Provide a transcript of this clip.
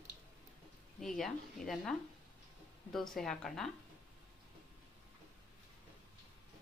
ಈಗ ಇದನ್ನು ದೋಸೆ ಹಾಕೋಣ.